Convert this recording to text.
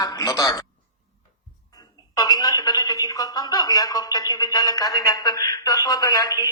No tak. Powinno się toczyć przeciwko sądowi, jako w trzecim wydziale karnym, jakby doszło do jakichś